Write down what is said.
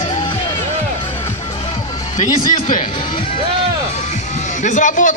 Теннисисты? Безработные?